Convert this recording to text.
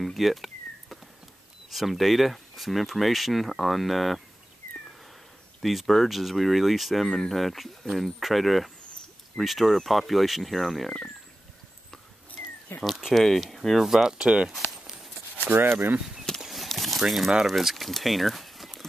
Get some data, some information on these birds as we release them and try to restore the population here on the island. Okay, we're about to grab him, bring him out of his container.